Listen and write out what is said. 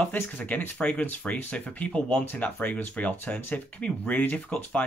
Love this because again, it's fragrance free. So for people wanting that fragrance free alternative, it can be really difficult to find.